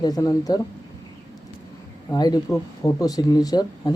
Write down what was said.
त्याच्यानंतर ID proof, photo, signature आणि.